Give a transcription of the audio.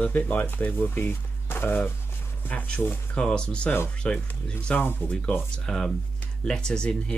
A bit like they would be actual cards themselves. So for example, we've got letters in here.